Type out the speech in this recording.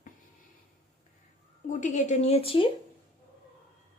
গুটি কেটে নিয়েছি।